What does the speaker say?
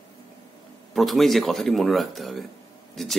প্রথমেই যে কথাটি মনে রাখতে হবে যে